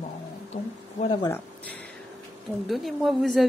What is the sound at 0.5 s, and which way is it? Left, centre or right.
Speech, left.